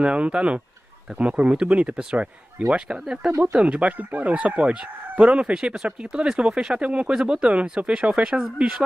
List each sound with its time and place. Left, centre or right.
0.0 s speech: centre
3.3 s speech: right
3.6 s speech: right